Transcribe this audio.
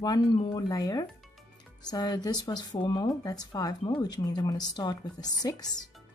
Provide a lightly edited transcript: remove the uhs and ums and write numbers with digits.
One more layer. So this was 4 mil, that's 5 mil, which means I'm going to start with a 6.